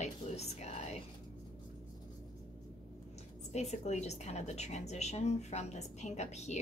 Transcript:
Light blue sky. It's basically just kind of the transition from this pink up here.